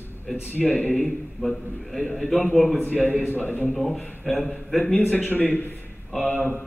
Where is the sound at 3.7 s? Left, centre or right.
Centre.